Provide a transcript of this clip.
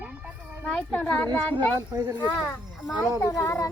మా ఇష్టం రారా అంటే, మా ఇష్టం రారా.